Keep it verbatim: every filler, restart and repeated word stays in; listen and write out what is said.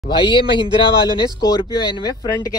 भाई ये महिंद्रा वालों ने स्कॉर्पियो एन में फ्रंट।